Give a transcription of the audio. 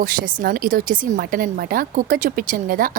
Post చేస్తున్నాను. ఇది వచ్చేసి మటన్ అనమాట. కుక్కర్ చూపించాను కదా.